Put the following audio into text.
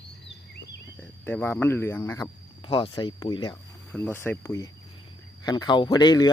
แต่ว่ามันเหลืองนะครับ พอใส่ปุ๋ยแล้ว เพิ่นบ่ใส่ปุ๋ย คันข้าวผู้ใดเหลือ